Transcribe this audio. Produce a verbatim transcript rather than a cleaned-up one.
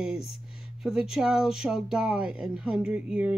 For the child shall die an hundred years.